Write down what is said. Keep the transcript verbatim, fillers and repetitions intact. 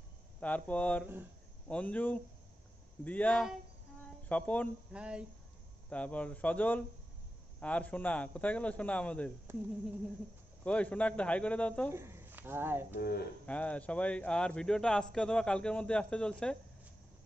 তারপর অঞ্জু, দিয়া, স্বপন, তারপর সজল আর সোনা। কোথায় গেল সোনা আমাদের? কই সোনা, একটা হাই করে দাও তো। হাই। হ্যাঁ সবাই, আর ভিডিওটা আজকে অথবা কালকের মধ্যে আসতে চলছে।